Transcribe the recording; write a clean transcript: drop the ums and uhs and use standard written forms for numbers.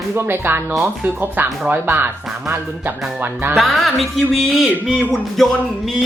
ที่ร่วมรายการเนาะซื้อครบ 300 บาท สามารถลุ้นจับรางวัลได้ ได้มีทีวี มีหุ่นยนต์ มี